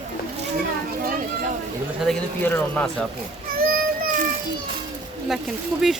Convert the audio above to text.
এগুলোর সাথে কিন্তু পিওরের ওড়না আছে আপু। দেখেন, খুবই।